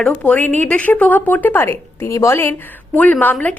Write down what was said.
উপর এই নির্দেশের প্রভাব পড়তে পারে। তিনি বলেন, মূল মামলাটি।